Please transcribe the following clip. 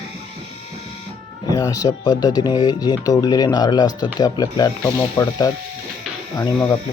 या अशा पद्धतीने जे तोडलेले नारळ असतात ते आपल्या प्लॅटफॉर्मवर पडतात आणि मग आपले.